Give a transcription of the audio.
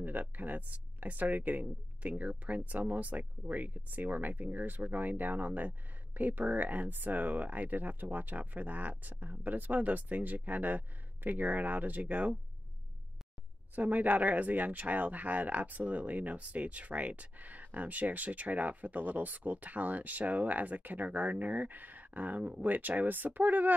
Ended up I started getting fingerprints almost, like where you could see where my fingers were going down on the paper, and so I did have to watch out for that. But it's one of those things you kind of figure it out as you go. So my daughter, as a young child, had absolutely no stage fright. She actually tried out for the little school talent show as a kindergartner, which I was supportive